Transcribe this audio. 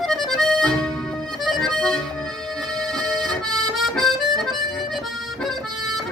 (no speech)